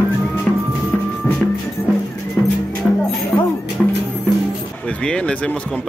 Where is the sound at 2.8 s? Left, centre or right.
Centre.